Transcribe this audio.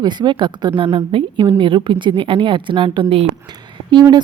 విషమే కక్కుతున్నానని ఈమె నిరూపించింది అని అర్చన అంటుంది. ఈవిడ.